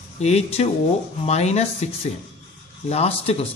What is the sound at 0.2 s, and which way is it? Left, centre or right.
Speech, left.